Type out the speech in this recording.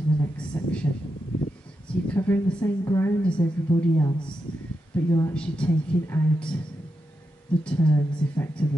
The next section. So you're covering the same ground as everybody else, but you're actually taking out the turns effectively.